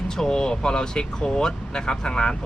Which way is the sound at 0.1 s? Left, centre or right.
Centre.